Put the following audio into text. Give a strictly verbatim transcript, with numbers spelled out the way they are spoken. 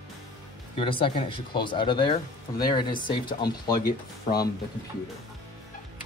Give it a second, it should close out of there. From there, it is safe to unplug it from the computer.